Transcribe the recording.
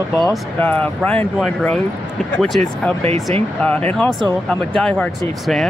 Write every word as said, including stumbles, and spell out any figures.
Football, uh, Brian Dwayne Road, which is amazing. Uh, and also, I'm a diehard Chiefs fan.